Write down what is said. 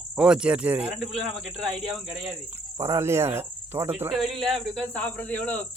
ஓ சரி சரி. Current bill நம்ம கட்டுற ஐடியாவும் கிடையாது. பரவாயில்லையா தோட்டத்தில். வெட்ட வெளியில அப்படி உட்காந்து சாப்பிட்றது எவ்வளோ.